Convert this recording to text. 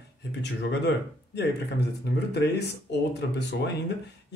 Repetiu o jogador. E aí, para a camiseta número 3, outra pessoa ainda.